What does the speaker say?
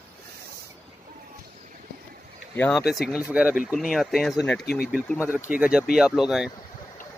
यहाँ पे सिग्नल्स वगैरह बिल्कुल नहीं आते हैं, सो नेट की उम्मीद बिल्कुल मत रखिएगा जब भी आप लोग आएँ।